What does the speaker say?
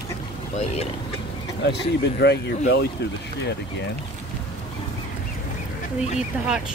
Wait. I see you've been dragging your belly through the shed again. Will you eat the hot